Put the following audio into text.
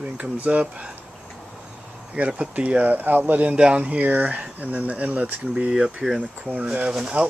Everything comes up. I got to put the outlet in down here, and then the inlet's going to be up here in the corner. I have an